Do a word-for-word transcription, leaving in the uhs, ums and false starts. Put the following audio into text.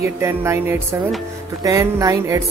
ये ten nine eight seven, तो ten nine eight.